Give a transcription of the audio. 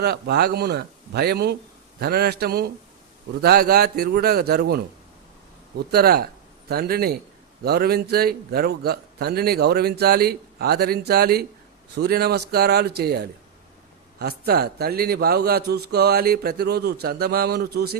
భాగమున భయము, ధననష్టము, వృధాగా తిరుగుట జరుగును. ఉత్తర తండ్రిని గౌరవించాలి, ఆదరించాలి, సూర్య నమస్కారాలు చేయాలి. హస్త తల్లిని బావుగా చూసుకోవాలి. ప్రతిరోజు చందమామను చూసి.